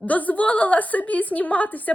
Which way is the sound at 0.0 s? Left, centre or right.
Left.